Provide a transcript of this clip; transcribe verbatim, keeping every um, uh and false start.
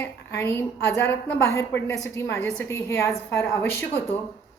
आणि आजारातनं बाहेर पडण्यासाठी माझ्यासाठी हे आज फार आवश्यक होतं.